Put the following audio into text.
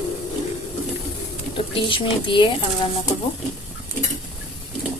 তো 30 মিনিট দিয়ে আমি রান্না করব।